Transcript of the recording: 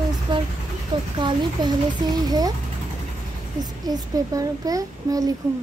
इस पर काली पहले से ही है, इस पेपर पे मैं लिखूँगा।